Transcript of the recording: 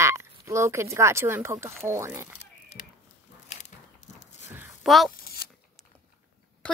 Little kids got to it and poked a hole in it. Well,